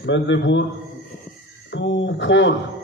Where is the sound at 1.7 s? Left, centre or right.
Left.